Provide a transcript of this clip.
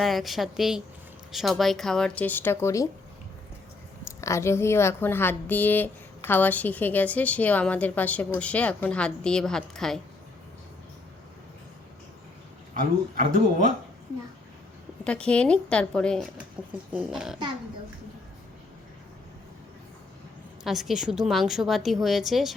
একসাথেই সবাই খাওয়ার চেষ্টা করি। আর রুহিও এখন হাত দিয়ে খাওয়া শিখে গেছে, সেও আমাদের পাশে বসে এখন হাত দিয়ে ভাত খায়। আলু আর দেবো বাবা? না। ওটা খেয়ে নিক তারপরে। আজকে শুধু মাংস ভাতই হয়েছে।